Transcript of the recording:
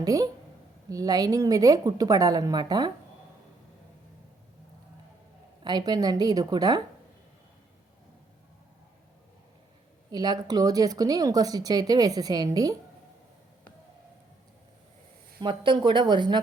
Lining మీదే కుట్టు పడాలన్నమాట. అయిపోయిందండి ఇది కూడా. ఇలాగ క్లోజ్ చేసుకుని ఇంకో స్టిచ్ అయితే వేసేసేయండి. మొత్తం కూడా ఒరిజినల్.